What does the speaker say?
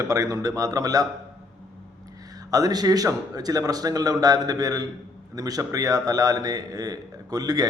പറയുന്നുണ്ട്. മാത്രമല്ല, അതിനുശേഷം ചില പ്രശ്നങ്ങളുടെ ഉണ്ടായതിന്റെ പേരിൽ നിമിഷപ്രിയ തലാലിനെ കൊല്ലുകയായിരുന്നു.